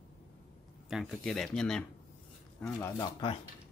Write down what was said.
Càng cực kỳ đẹp nha anh em. Đó, lõi đọt thôi.